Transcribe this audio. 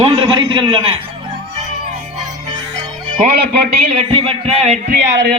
3 பரிசுகள் உள்ளன. கோல போட்டியில் வெற்றி பெற்ற வெற்றியாளர்கள்.